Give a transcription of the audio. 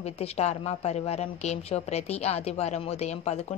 With Star Maa Parivaram game show ప్రతి ఆదివారం ఉదయం 11.